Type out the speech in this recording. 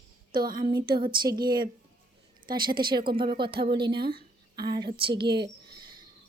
তো আমি তো হচ্ছে গিয়ে তার সাথে সেরকমভাবে কথা বলি না, আর হচ্ছে গিয়ে।